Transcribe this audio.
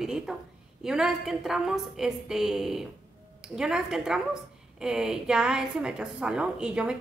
Rapidito. Y una vez que entramos, ya él se metió a su salón y yo me